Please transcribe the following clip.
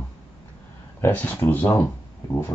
Essa extrusão, eu vou fazer.